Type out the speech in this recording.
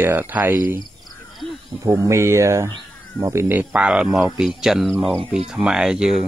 ថៃ ភូមា មកពីនេប៉ាល់ មកពីចិន មកពីខ្មែរយើង។